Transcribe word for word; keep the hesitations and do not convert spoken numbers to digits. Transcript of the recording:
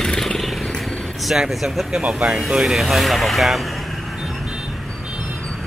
Sang thì Sang thích cái màu vàng tươi này hơn là màu cam.